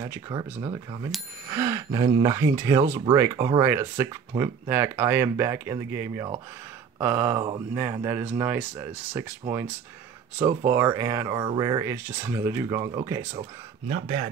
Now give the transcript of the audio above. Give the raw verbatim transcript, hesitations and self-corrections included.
Magikarp is another common. Nine, Ninetales break. All right, a six-point pack. I am back in the game, y'all. Oh, man, that is nice. That is six points so far, and our rare is just another Dewgong. Okay, so not bad.